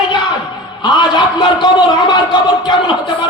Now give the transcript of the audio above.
আজ আপনার কবর আমার কবর কেমন হতে পারে?